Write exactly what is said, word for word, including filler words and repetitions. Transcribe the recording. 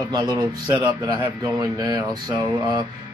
Of my little setup that I have going now. So uh,